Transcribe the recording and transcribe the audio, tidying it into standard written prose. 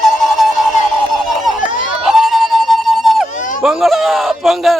பொங்கலோ Pongal.